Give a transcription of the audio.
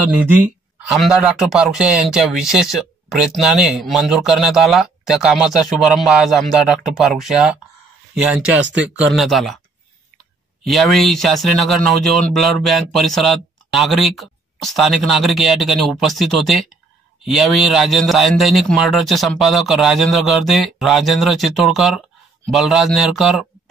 निधी आमदार डॉक्टर फारुख शाह यांच्या विशेष प्रयत्नाने मंजूर करण्यात आला. त्या कामाचा शुभारंभ आज आमदार डॉक्टर फारुख शाह यांच्या हस्ते करण्यात आला. यावेळी शास्त्रीनगर नवजीवन ब्लड बँक परिसरात नागरिक, स्थानिक नागरिक या ठिकाणी उपस्थित होते. यावेळी राजेंद्र सायन दैनिक मर्डरचे संपादक राजेंद्र गर्दे, राजेंद्र चितोडकर, बलराज नेरकर.